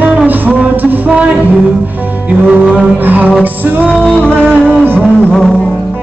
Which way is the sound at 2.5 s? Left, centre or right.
Centre.